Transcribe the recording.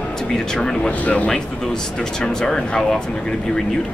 To be determined what the length of those terms are and how often they're going to be renewed.